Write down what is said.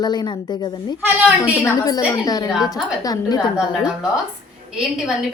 పిల్లలైనా అంతే కదండి. హలో అండి, కొంతమంది పిల్లలు ఉంటారండి, చక్కగా అన్నీ తింటారు. ఏంటి ఇవన్నీ?